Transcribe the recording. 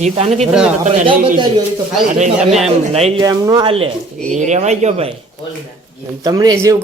જીતા નથી તમે તો તમે લઈ લીધી. અરે તમે એમ લઈ લો એમ ન હાલે, એ રેવાઈ ગયો ભાઈ. તમને જીવ.